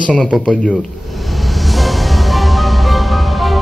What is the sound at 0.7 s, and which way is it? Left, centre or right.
Music, centre.